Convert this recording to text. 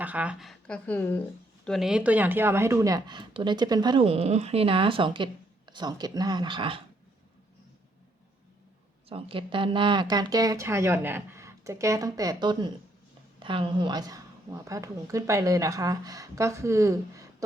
นะคะ ก็คือตัวนี้ตัวอย่างที่เอามาให้ดูเนี่ย ตัวนี้จะเป็นผ้าถุงนี่นะสองเกตสองเกตหน้านะคะ สองเกตด้านหน้า การแก้ชาหย่อนเนี่ย จะแก้ตั้งแต่ต้น ทางหัวผ้าถุงขึ้นไปเลยนะคะ ก็คือ